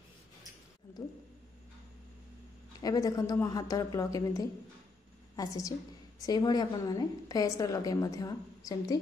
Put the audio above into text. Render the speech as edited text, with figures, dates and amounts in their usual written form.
ଏବେ ଦେଖନ୍ତୁ ମୋ ହାତର ଗ୍ଲୋ କେମିତି ଆସିଛି। ସେଇଭଳି ଆପଣମାନେ ଫେସ୍ରେ ଲଗାଇ ମଧ୍ୟ ସେମିତି।